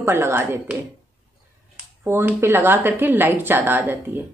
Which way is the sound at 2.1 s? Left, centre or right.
Right.